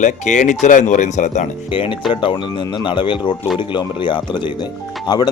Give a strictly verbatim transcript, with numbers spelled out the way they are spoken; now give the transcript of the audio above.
കേണിച്ചിറ എന്ന് പറയുന്ന സ്ഥലത്താണ്. കേണിച്ചിറ ടൗണിൽ നിന്ന് നടവയൽ റോട്ടിൽ ഒരു കിലോമീറ്റർ യാത്ര ചെയ്ത് അവിടെ.